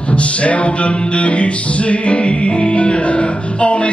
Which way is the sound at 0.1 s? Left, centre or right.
Left.